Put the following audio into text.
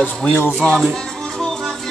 Has wheels on it.